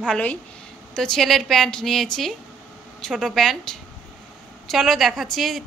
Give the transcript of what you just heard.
ভালোই। তো ছেলের প্যান্ট নিয়েছি, ছোট প্যান্ট। চলো দেখাচ্ছি।